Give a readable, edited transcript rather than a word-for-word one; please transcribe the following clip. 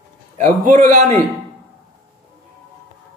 ఎవ్వరు కానీ.